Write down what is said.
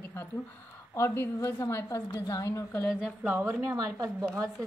दिखाती हूँ। और भी व्यूअर्स हमारे पास डिज़ाइन और कलर्स हैं। फ्लावर में हमारे पास बहुत से।